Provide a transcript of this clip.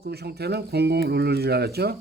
그 형태는 00룰룰이라 했죠.